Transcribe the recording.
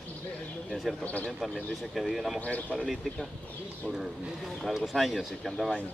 En cierta ocasión también dice que había una mujer paralítica por largos años y que andaba.